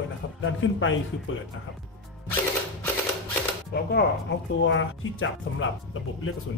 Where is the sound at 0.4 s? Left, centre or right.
Left.